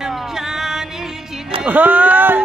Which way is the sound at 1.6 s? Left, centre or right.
Right.